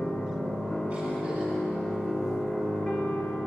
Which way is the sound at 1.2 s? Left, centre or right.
Centre.